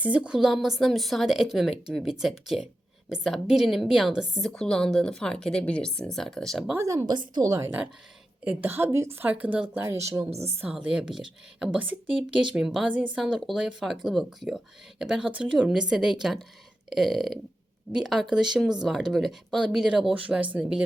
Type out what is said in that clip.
Sizi kullanmasına müsaade etmemek gibi bir tepki. Mesela birinin bir anda sizi kullandığını fark edebilirsiniz arkadaşlar. Bazen basit olaylar daha büyük farkındalıklar yaşamamızı sağlayabilir. Ya basit deyip geçmeyin. Bazı insanlar olaya farklı bakıyor. Ya ben hatırlıyorum lisedeyken bir arkadaşımız vardı böyle bana 1 lira borç versene, 1 lira.